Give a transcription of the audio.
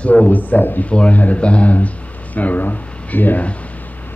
Tour was set before I had a band. Oh, right. Yeah.